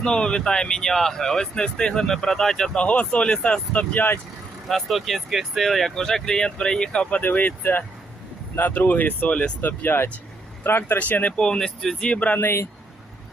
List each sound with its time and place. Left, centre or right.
0.0 s speech: centre
2.8 s speech: left
3.9 s speech: left
4.7 s speech: centre
7.2 s speech: left
10.6 s speech: left
10.9 s speech: left
11.3 s speech: centre
12.0 s speech: left